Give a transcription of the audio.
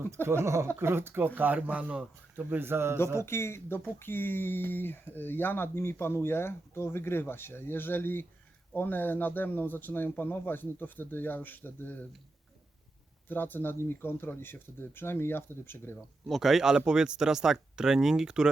Krótko, no, krótko karma, no to by za. Dopóki ja nad nimi panuję, to wygrywa się. Jeżeli one nade mną zaczynają panować, no to wtedy ja już wtedy tracę nad nimi kontrolę i się wtedy, przynajmniej ja wtedy przegrywam. Okej, ale powiedz teraz tak, treningi, które